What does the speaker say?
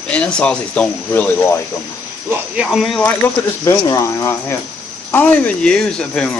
Man, us Aussies don't really like them. Look, yeah, I mean, like, look at this boomerang right here. I don't even use a boomerang.